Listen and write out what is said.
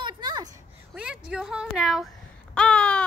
No, it's not. We have to go home now.